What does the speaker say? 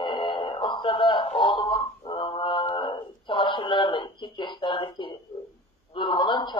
O sırada oğlumun çamaşırlarını, 2-3 yaşlarındaki durumunun.